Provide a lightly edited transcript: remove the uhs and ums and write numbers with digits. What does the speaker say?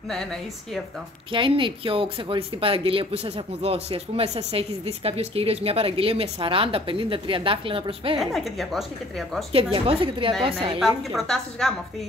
Ναι, ισχύει αυτό. Ποια είναι η πιο ξεχωριστή παραγγελία που σας έχουν δώσει; Ας πούμε, σας έχει ζητήσει κάποιος κύριος μια παραγγελία με 40, 50 τριαντάφυλλα να προσφέρει; Ένα και 200 και 300. Και 200 και 300. Ναι, υπάρχουν και προτάσεις γάμου. Αυτή.